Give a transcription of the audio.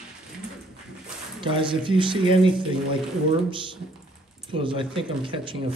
Guys, if you see anything like orbs, because I think I'm catching a